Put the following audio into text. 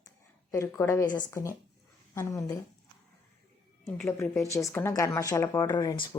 పెరుగు కూడా వేసేసుకుని మనం ముందుగా ఇంట్లో ప్రిపేర్ చేసుకున్న గరం మసాలా పౌడర్ 2 స్పూన్లు.